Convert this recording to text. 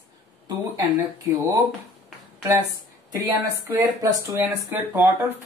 2n cube plus 3n square plus 2n square total.